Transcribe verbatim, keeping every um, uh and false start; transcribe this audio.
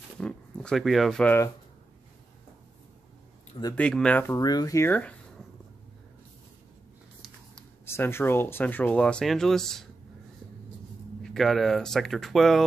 Looks like we have uh, the big Maparoo here. Central, Central Los Angeles. We've got a Sector twelve.